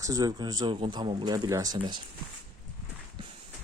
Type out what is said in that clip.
Zövqünüzə uyğun tamamlaya bilərsiniz.